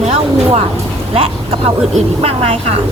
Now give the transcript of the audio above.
นื้อวัว และกะเพราอื่นๆอีกมากมายค่ะ